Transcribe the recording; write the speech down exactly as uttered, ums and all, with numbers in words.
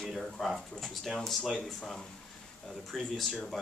Aircraft, which was down slightly from uh, the previous year by